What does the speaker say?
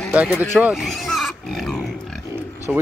Back at the truck. So we